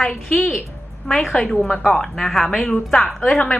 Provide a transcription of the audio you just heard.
รที่ไม่เคยดูมาก่อนนะคะ ไม่รู้จัก เอ้ยทำไม